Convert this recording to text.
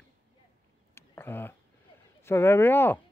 So there we are.